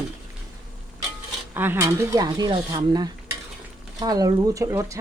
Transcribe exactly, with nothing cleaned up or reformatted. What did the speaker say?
อาหารทุกอย่างที่เราทำนะ ถ้าเรารู้รสชาติ